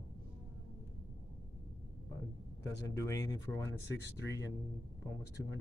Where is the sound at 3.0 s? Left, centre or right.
Centre.